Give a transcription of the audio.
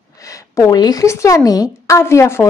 Πολλοί χριστιανοί αδιαφορούν.